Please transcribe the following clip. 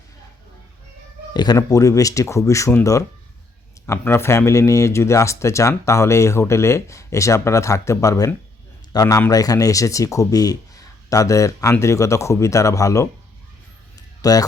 এখানে পরিবেশটি খুবই সুন্দর। আপনারা ফ্যামিলি নিয়ে যদি আসতে চান তাহলে এই হোটেলে এসে আপনারা থাকতে পারবেন, কারণ আমরা এখানে এসেছি, খুবই তাদের আন্তরিকতা খুবই তারা ভালো। তো এখন।